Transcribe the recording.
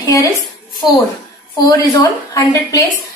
Here is 4. 4 is on 100 place.